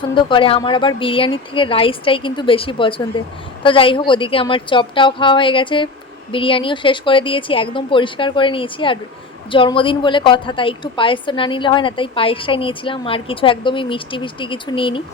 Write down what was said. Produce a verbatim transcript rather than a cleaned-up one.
করে, আমার আবার বিরিয়ানির থেকে রাইসটাই কিন্তু বেশি পছন্দের। তো যাই হোক, ওদিকে আমার চপটাও খাওয়া হয়ে গেছে, বিরিয়ানিও শেষ করে দিয়েছি, একদম পরিষ্কার করে নিয়েছি। আর জন্মদিন বলে কথা, তাই একটু পায়েস তো না নিলে হয় না, তাই পায়েসটাই নিয়েছিলাম, আর কিছু একদমই মিষ্টি ফিষ্টি কিছু নিইনি।